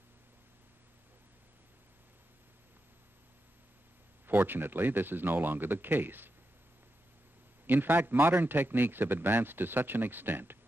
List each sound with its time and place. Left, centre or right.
4.3 s a man's voice: right
7.6 s a man's voice: right